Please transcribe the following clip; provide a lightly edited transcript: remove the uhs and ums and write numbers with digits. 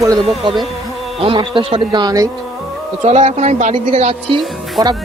বলে দেবো কবে, আমার মাসটা সঠিক জানা নেই। তো চলো এখন আমি বাড়ির দিকে যাচ্ছি। কটা।